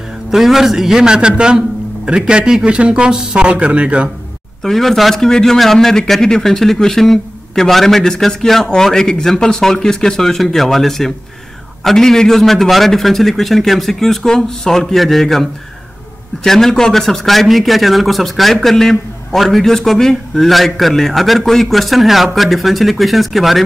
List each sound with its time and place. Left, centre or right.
0.3 s a man's voice: centre; by 4.1 s right
4.6 s a man's voice: centre
16.4 s a man's voice: centre